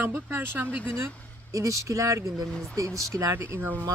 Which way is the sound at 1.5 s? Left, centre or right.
Right.